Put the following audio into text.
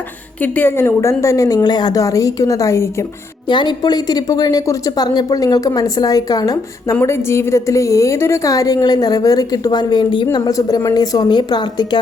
കിട്ടിയാൽ ഞാൻ ഉടൻ തന്നെ നിങ്ങളെ അത് അറിയിക്കുന്നതായിരിക്കും. ഞാനിപ്പോൾ ഈ തിരുപ്പുകഴിനെ കുറിച്ച് പറഞ്ഞപ്പോൾ നിങ്ങൾക്ക് മനസ്സിലായി കാണും, നമ്മുടെ ജീവിതത്തിലെ ഏതൊരു കാര്യങ്ങളെ നിറവേറി കിട്ടുവാൻ വേണ്ടിയും നമ്മൾ സുബ്രഹ്മണ്യ സ്വാമിയെ പ്രാർത്ഥിക്കാം.